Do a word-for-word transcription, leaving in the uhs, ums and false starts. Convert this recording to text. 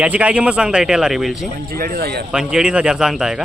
याची काय किंमत सांगताय टेलारी बैलची? पंचेचाळीस हजार. पंचेचाळीस हजार सांगताय का?